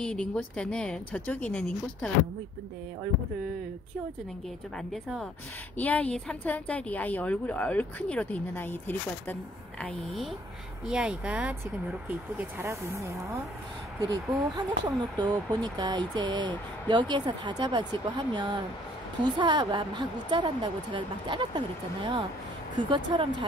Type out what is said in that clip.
이 링고스타는 저쪽에 있는 링고스타가 너무 이쁜데 얼굴을 키워주는 게 좀 안 돼서 이 아이 3,000원짜리 아이 얼굴이 얼큰이로 돼 있는 아이 데리고 왔던 아이, 이 아이가 지금 이렇게 이쁘게 자라고 있네요. 그리고 한엽송록도 보니까 이제 여기에서 다 잡아지고 하면 부사 막 웃자란다고 제가 막 잘랐다 그랬잖아요. 그것처럼.